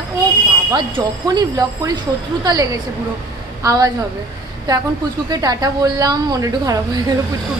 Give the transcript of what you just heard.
ও বাবা, যখনই ব্লগ করি শত্রুতা লেগেছে, পুরো আওয়াজ হবে। তো এখন পুচকুকে টাটা বললাম, মনে একটু খারাপ হয়ে গেল পুচকু।